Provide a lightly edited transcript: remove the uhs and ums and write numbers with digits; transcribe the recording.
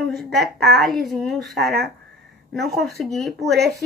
Uns detalhezinhos, o Ceará não conseguiu e por esse